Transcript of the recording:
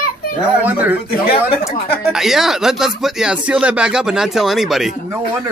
No wonder. No wonder. Yeah, let's put, yeah, seal that back up and not tell anybody. No wonder.